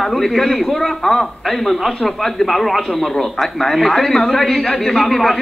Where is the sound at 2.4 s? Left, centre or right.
Centre.